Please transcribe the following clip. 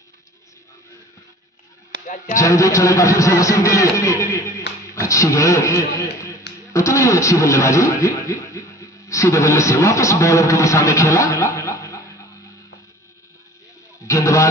जयदीप चले एक बार फिर से वसीम के लिए, अच्छी गेंद, उतनी ही अच्छी बल्लेबाजी, सीधे बल्ले से वापस बॉलर की दिशा में खेला गेंदबाज।